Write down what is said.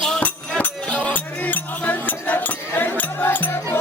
தெரியாமல் செய்த பிழை.